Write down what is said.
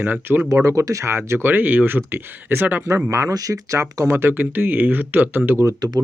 চুল বড় করতে সাহায্য করে এই ওষুধটি। এছাড়া আপনার মানসিক চাপ কমাতেও কিন্তু এই ওষুধটি অত্যন্ত গুরুত্বপূর্ণ।